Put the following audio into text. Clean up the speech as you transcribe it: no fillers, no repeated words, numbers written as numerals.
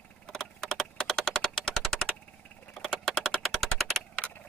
(no speech)